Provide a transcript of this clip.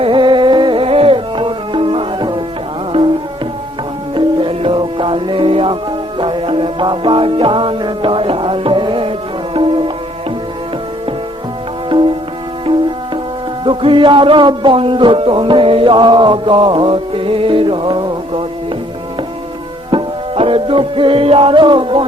পূর্ণিমার চাঁদ, কোন দেশে লোকালে দয়াল বাবা জান দয়ালে। দুঃখিয়ার বন্ধু তুমি অগতির গতি, আরে দুঃখিয়ার।